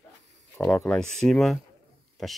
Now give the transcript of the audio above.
Coloca lá em cima. Tá.